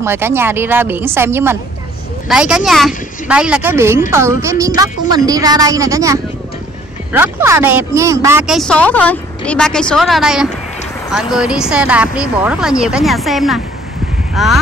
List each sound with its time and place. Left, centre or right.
0.0 s speech: centre